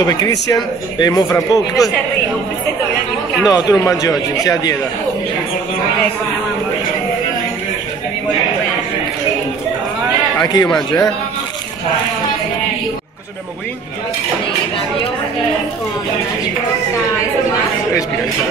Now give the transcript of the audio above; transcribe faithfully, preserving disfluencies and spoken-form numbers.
Per Christian e mo fra un po'. Cosa? No, tu non mangi oggi, sei a dieta. Ecco mia mamma che mi vuole bene. Anche io mangio, eh? Cosa abbiamo qui? Dei ravioli con ricotta e spinaci. E spinaci.